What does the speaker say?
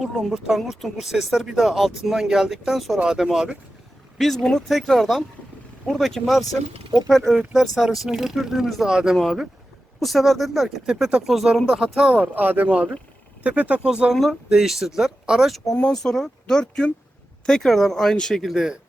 Lumbur tangur tungur sesler bir daha altından geldikten sonra Adem abi, biz bunu tekrardan buradaki Mersin Opel Öğütler servisine götürdüğümüzde Adem abi, bu sefer dediler ki tepe takozlarında hata var Adem abi. Tepe takozlarını değiştirdiler. Araç ondan sonra 4 gün tekrardan aynı şekilde.